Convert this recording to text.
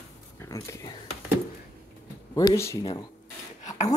Okay. Where is he now? I